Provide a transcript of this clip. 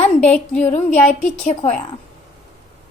Bekliyorum VIP Keko'ya.